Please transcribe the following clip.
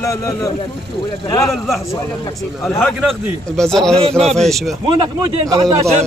لا لا لا ولا اللحظة، الحق نقدي. البازار على الخلاف يا شباب. مو دين. على البضاعة.